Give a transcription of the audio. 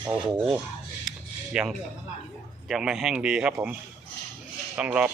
โอ้โห ยังไม่แห้งดีครับผม ต้องรอ